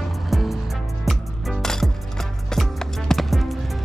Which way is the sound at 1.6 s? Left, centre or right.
Centre.